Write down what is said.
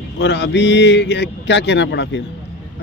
और अभी क्या कहना पड़ा फिर?